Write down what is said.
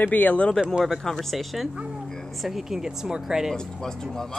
To be a little bit more of a conversation so he can get some more credit. Was tu mamá?